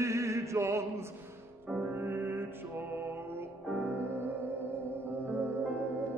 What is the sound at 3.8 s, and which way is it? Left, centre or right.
Music, right.